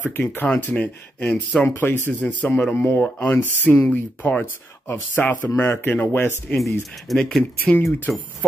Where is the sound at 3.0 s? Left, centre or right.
Left.